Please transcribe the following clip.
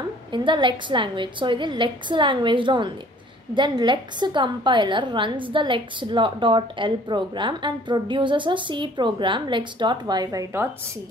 In the Lex language. So ఇది లెక్స్ లాంగ్వేజ్లో ఉంది. Then Lex compiler runs the lex.l program and produces a C program lex.yy.c.